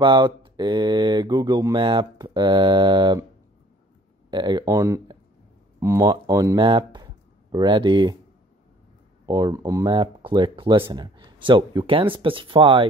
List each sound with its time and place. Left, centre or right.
0.0 s speech: right
4.3 s speech: centre
9.2 s speech: centre